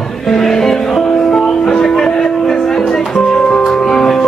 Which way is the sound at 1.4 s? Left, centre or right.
Left.